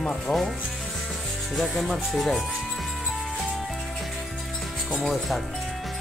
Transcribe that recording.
Más rojo. Mira qué marfil es. Cómo destaca.